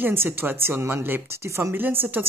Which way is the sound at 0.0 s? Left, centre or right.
Right.